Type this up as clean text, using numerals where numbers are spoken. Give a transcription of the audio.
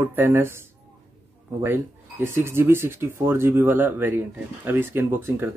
Note 10s mobile, ये 6 GB 64 GB वाला variant है। अभी इसकी अनबॉक्सिंग करते हैं।